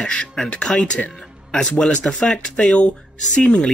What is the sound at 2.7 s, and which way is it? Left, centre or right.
Speech, left.